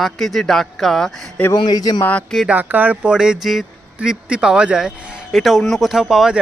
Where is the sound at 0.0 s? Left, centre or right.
Centre.